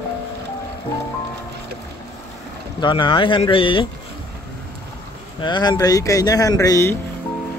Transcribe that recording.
ដល់ណាហើយ Henry? Henry គេងណា Henry?